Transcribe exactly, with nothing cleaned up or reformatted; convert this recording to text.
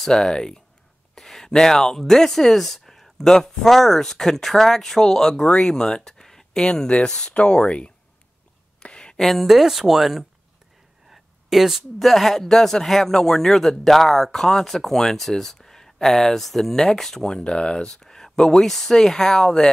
Say. Now, this is the first contractual agreement in this story. And this one is doesn't have nowhere near the dire consequences as the next one does, but we see how that.